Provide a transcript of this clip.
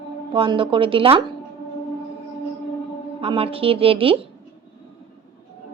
বন্ধ করে দিলাম। আমার ক্ষীর রেডি।